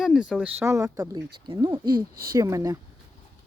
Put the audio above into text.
Я не залишала таблички. Ну і ще в мене.